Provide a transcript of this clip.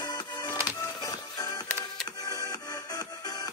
(no speech)